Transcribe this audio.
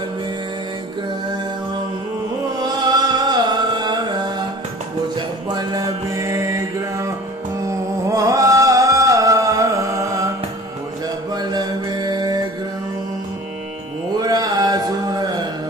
Vikram Bhujabala Vikram Bhujabala Vikram.